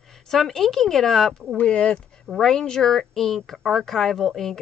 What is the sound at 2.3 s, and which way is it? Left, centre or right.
Speech, centre.